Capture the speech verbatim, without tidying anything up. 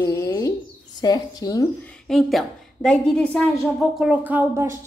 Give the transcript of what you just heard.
Certinho. Então, daí diria assim, ah, já vou colocar o bastidor.